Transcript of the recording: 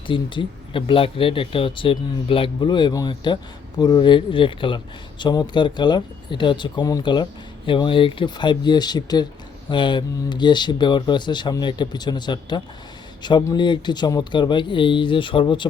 তিনটি, একটা black red, একটা হচ্ছে ব্ল্যাক ব্লু এবং একটা পুরো রেড কালার। চমৎকার কালার, এটা হচ্ছে কমন কালার। এবং এর একটি 5 গিয়ার শিফটের গিয়ার শিফট ব্যবহার করা আছে, সামনে একটা পিছনে চারটা। সব মিলিয়ে একটি চমৎকার বাইক। এই যে সর্বোচ্চ।